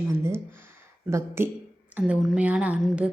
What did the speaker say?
வந்து பக்தி, அந்த உண்மையான அன்பு.